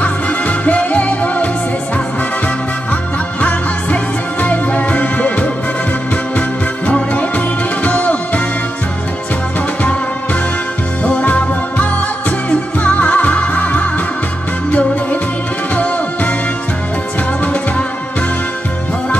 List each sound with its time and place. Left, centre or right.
0.0 s music: left
2.9 s music: left
6.9 s music: left
11.1 s music: left